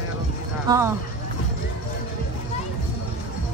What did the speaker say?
Oo.